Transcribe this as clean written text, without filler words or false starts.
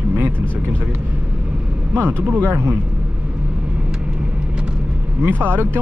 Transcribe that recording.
Pimenta, não sei o que, não sei o que. Mano, tudo lugar ruim. Me falaram que tem